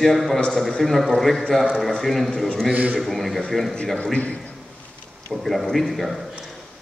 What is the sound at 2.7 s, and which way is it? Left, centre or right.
Speech, right.